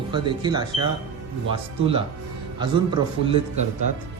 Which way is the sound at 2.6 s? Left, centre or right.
Centre.